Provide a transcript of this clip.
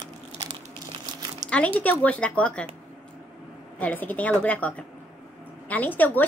Além de ter o gosto da Coca, olha, esse aqui tem a logo da Coca. Além de ter o gosto